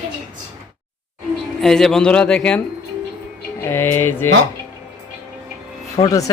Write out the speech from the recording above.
এই যে বন্ধুরা দেখেন, এই যে ফটো।